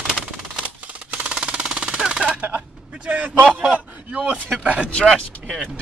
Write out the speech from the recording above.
Bitch ass Oh, you almost hit that trash can,